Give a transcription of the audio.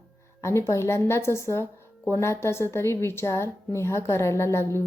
आणि पहिल्यांदाच असं कोणाचा तरी विचार नेहा करायला लागली.